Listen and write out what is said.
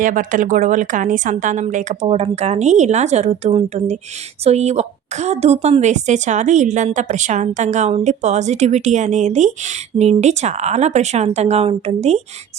భార్యాభర్తల గొడవలు కానీ, సంతానం లేకపోవడం కానీ ఇలా జరుగుతూ ఉంటుంది. సో ఈ ఒక్క ధూపం వేస్తే చాలు ఇల్లంతా ప్రశాంతంగా ఉండి పాజిటివిటీ అనేది నిండి చాలా ప్రశాంతంగా ఉంటుంది.